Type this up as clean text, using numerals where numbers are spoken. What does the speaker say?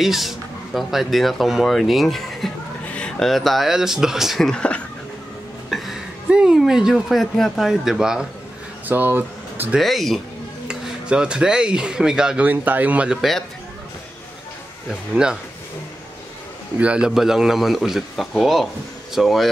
No, kahit di na to morning. Ano tayo? Alas 12 na. Hey, medyo payat nga tayo, diba? So today, may gagawin tayong malupet. Alam mo na. Maglalaba lang naman ulit ako. So, ngayon,